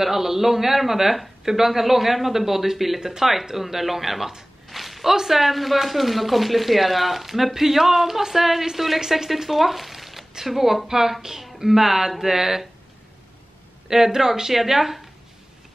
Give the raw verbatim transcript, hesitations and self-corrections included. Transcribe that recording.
Alla långärmade, för ibland kan långärmade bodys bli lite tight under långärmat. Och sen var jag tvungen att komplettera med pyjamaser i storlek sextiotvå. Tvåpack med eh, dragkedja.